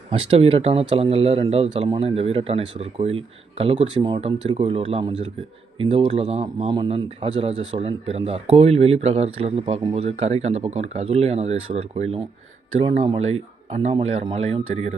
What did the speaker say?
அஷ்ட வீரட்டான தலங்களில் ரெண்டாவது தலமான இந்த வீரட்டானேஸ்வரர் கோயில் கள்ளக்குறிச்சி மாவட்டம் திருக்கோயிலூரில் அமைஞ்சிருக்கு. இந்த ஊரில் தான் மாமன்னன் ராஜராஜ சோழன் பிறந்தார். கோயில் வெளி பிரகாரத்திலிருந்து பார்க்கும்போது கரைக்கு அந்த பக்கம் இருக்க அதுல்யநாதேஸ்வரர் கோயிலும் திருவண்ணாமலை அண்ணாமலையார் மலையும் தெரிகிறது.